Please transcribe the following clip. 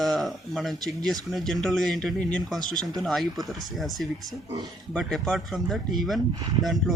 మనం చెక్ చేసుకునే జనరల్గా ఏంటంటే Indian కాన్స్టిట్యూషన్తో ఆగిపోతారు civics. But apart from that, even దాంట్లో.